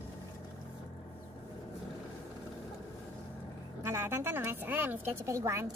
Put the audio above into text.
Allora, tanto hanno messo... Mi spiace per i guanti.